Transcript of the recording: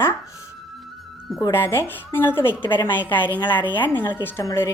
കൂടാതെ നിങ്ങൾക്ക് വ്യക്തിപരമായ കാര്യങ്ങൾ അറിയാൻ നിങ്ങൾക്ക് ഇഷ്ടമുള്ളൊരു